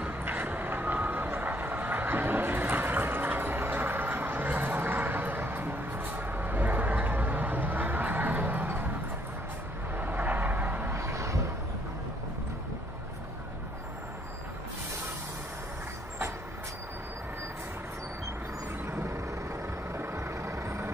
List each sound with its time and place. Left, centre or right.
0.2 s vehicle: right
9.9 s vehicle: right
10.9 s vehicle: right
18.9 s vehicle: right